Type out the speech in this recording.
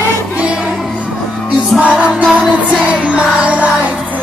Is what I'm gonna take my life.